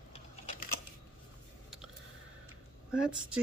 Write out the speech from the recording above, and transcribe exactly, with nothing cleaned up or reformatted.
Let's do.